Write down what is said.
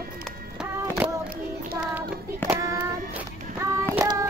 Ayo kita buktikan. Ayo.